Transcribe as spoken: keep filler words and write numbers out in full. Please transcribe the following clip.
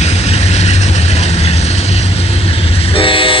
(no speech)